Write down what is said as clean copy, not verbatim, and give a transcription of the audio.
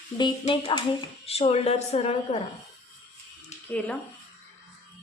Deep neck आहे, shoulder सरळ करा. केलं.